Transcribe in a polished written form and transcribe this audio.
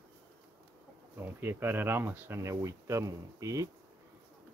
Luăm fiecare ramă să ne uităm un pic.